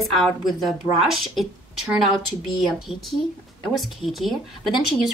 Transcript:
Out with the brush, it turned out to be cakey. It was cakey, but then she used